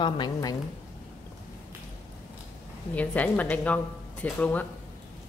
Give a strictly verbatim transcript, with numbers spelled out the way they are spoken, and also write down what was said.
Mặn mặn. Nhìn sẻ nhưng mình đây ngon thiệt luôn á.